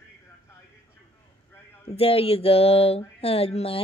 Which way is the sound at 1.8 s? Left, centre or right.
Left.